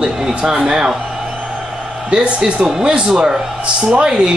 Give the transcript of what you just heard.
Anytime now. This is the Wizzler sliding.